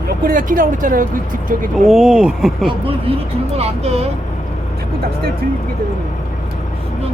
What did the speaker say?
옆구리에다 끼라고 그랬잖아요. 그 저기 오. 야, 물 위로 들면 안 돼. 자꾸 낚싯대를 들리게 되는. 수면.